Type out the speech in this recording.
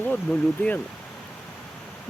Голодну людину.